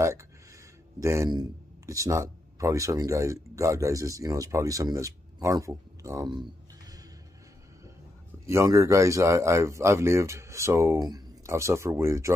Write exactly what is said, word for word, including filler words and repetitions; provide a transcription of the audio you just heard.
Then it's not probably serving guys, God, guys. It's, you know, it's probably something that's harmful. Um, younger guys, I, I've, I've lived, so I've suffered with drug.